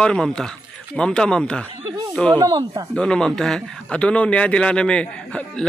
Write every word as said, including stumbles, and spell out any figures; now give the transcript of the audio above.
और ममता, ममता ममता, तो दोनों ममता, दोनों ममता है और दोनों न्याय दिलाने में।